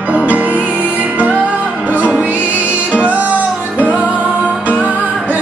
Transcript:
We both know.